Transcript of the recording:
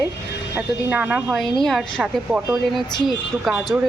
এতদিন আনা হয়নি। আর সাথে পটল এনেছি, একটু গাজর।